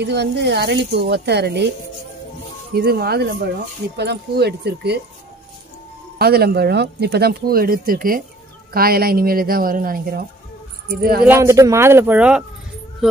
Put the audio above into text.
இது வந்து அரளிப்பூ, ஒத்த அரளி. இது மாதுளம்பழம், இப்போதான் பூ எடுத்திருக்கு. மாதுளம்பழம் இப்போதான் பூ எடுத்திருக்கு. காயெல்லாம் இனிமேல் தான் வரும்னு நினைக்கிறோம். இதெல்லாம் வந்துட்டு மாதுளப்பழம்.